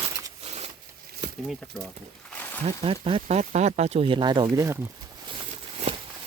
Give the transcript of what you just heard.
ที่มีจักดอก ปาดปาดปาดปาดปาดปาโจเห็นหลายดอกอยู่ด้วยครับนี่